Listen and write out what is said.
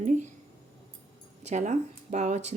చాలా బాగా వచ్చింది.